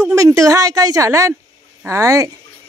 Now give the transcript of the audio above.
Trung bình từ 2 cây trở lên. Đấy.